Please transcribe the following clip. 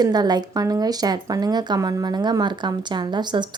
இருந்தால் லைக் பண்ணுங்கள், ஷேர் பண்ணுங்கள், கமெண்ட் பண்ணுங்கள். மறக்காமல் சேனலை சப்ஸ்கிரைப்.